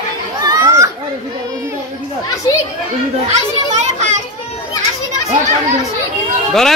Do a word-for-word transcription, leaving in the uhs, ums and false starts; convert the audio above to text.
ধরেন।